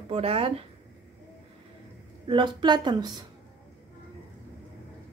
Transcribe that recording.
Incorporar los plátanos.